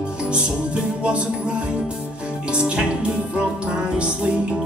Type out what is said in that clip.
Something wasn't right, it's kept me from my sleep.